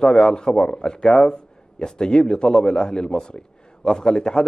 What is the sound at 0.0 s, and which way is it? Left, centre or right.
A man's voice, left.